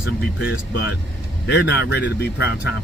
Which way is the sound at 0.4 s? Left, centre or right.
Left.